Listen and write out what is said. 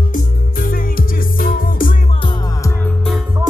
Sente só o clima.